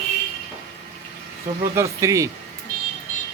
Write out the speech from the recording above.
সুব্রতর স্ত্রী।